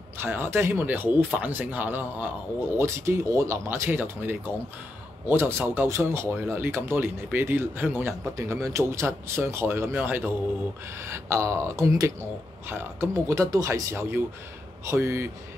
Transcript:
係啊，即係希望你好反省下啦。啊，我自己我劉馬車就同你哋講，我就受夠傷害啦。呢咁多年嚟，俾啲香港人不斷咁樣糟質傷害，咁樣喺度啊攻擊我，係啊。咁我覺得都係時候要去。